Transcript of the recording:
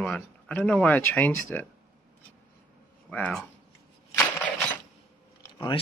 One. I don't know why I changed it. Wow. I